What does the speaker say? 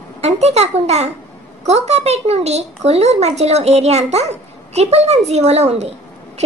అంతేకాకుండా కోకాపేట్ నుండి కొల్లూరు మధ్యలో ఏరియా అంతా 111 జీవోలో ఉంది.